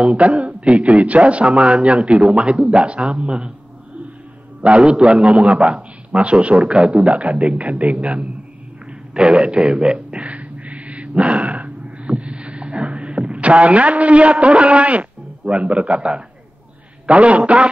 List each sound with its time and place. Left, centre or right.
0.0 s a man's voice: right
4.6 s a man's voice: right
9.1 s a sound: right
17.0 s a man's voice: right